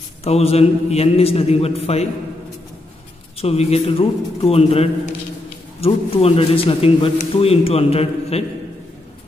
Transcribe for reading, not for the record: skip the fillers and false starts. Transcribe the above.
1000, n is nothing but 5. So we get root 200. Root 200 is nothing but 2 into 100, right?